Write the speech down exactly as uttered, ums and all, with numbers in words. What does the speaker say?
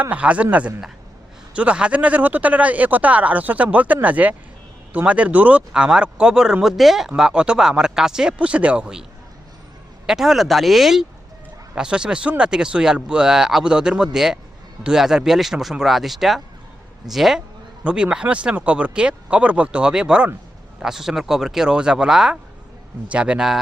হাজের নাজের না। যদি হাজের নাজের হতো তাহলে এ কথা আর রাসূল বলতেন না যে তোমাদের দরুদ আমার কবরের মধ্যে বা অথবা আমার কাছে পুষে দেওয়া হই। এটা হলো দালিল রাসূল সুন্নাহ থেকে সহিহ আল আবু দাউদের মধ্যে দুই হাজার বিয়াল্লিশ নম্বর সম্পর্ক হাদিসটা, যে নবী মুহাম্মদ সাল্লামের কবরকে কবর বলতে হবে, বরং রাসূল সাল্লামের কবরকে রওজা বলা যাবে না।